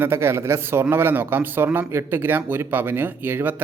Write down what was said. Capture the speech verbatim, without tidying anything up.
ഇന്നത്തെ കേരളത്തിലെ സ്വർണ്ണവില നോക്കാം. സ്വർണം എട്ട് ഗ്രാം ഒരു പവന് എഴുപത്തി.